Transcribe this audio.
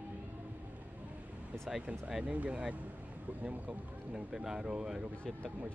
ហើយស្អែកកិនស្អែកហ្នឹងយើងអាចពួកខ្ញុំក៏នឹងទៅដើររករុក្ខជាតិទឹកមួយ។